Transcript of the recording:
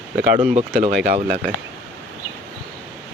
तर काढून बघतलो काय गावला काय.